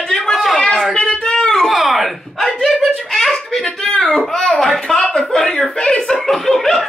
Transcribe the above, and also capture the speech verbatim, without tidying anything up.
Did what you asked me to do! God! I did what you asked me to do! Oh, I caught the front of your face.